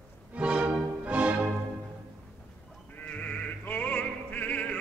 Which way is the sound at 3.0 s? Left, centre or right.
Centre.